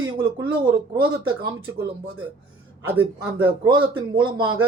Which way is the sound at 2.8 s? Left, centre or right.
Centre.